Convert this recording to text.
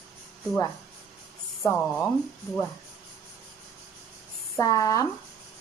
2 2 2 3.